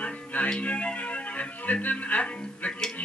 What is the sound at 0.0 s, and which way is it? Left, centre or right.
Music, left.